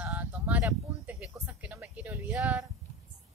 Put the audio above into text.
tomar apuntes de cosas que no me quiero olvidar.